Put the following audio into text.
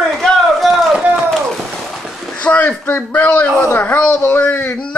Go, go, go! Safety Billy with a hell of a lead.